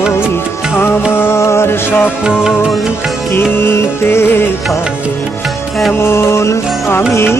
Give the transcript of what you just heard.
আমার স্বপন কিনতে পারে এমন আমি।